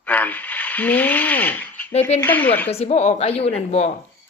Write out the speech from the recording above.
แม่น แน่ ได้เป็นตำรวจก็สิบ่ออกอายุนั่นบ่